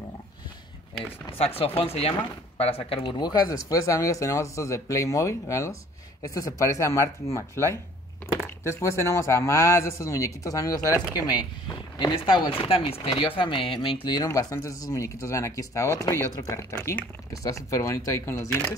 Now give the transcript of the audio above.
Saxofón se llama, para sacar burbujas. Después, amigos, tenemos estos de Playmobil, véanlos. Este se parece a Marty McFly. Después tenemos a más de estos muñequitos, amigos. Ahora sí que en esta bolsita misteriosa me incluyeron bastantes de estos muñequitos. Vean, aquí está otro y otro carrito aquí, que está súper bonito ahí con los dientes.